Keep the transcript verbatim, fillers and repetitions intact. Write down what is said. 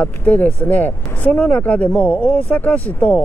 ってですね、その中でも大阪市と